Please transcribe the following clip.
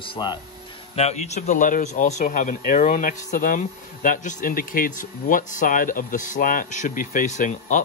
Slat. Now each of the letters also have an arrow next to them. That just indicates what side of the slat should be facing up.